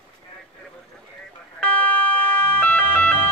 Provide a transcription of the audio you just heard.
(no speech)